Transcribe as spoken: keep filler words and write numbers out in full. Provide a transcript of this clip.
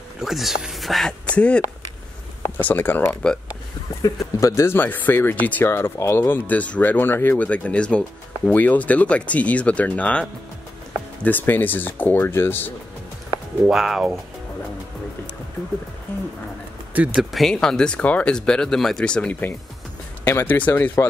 Look at this fat tip. That's something kind of wrong, but but this is my favorite G T R out of all of them. This red one right here with like the Nismo wheels. They look like T Es, but they're not. This paint is just gorgeous. Wow. Oh, that one's wicked. Dude, look at the paint on it. Dude, the paint on this car is better than my three seventy paint. And my three seventy is probably